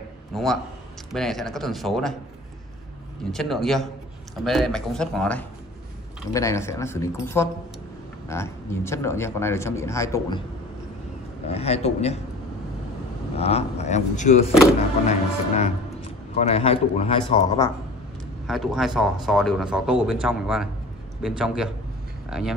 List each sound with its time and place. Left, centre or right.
0.3 s a man's voice: centre
3.3 s speech: centre
11.4 s speech: centre
13.4 s speech: centre
18.5 s speech: centre